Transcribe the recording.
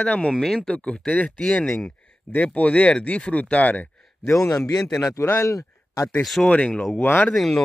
Cada momento que ustedes tienen de poder disfrutar de un ambiente natural, atesórenlo, guárdenlo.